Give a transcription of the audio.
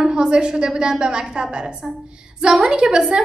حاضر شده بودند به مکتب برسند. زمانی که به صنف.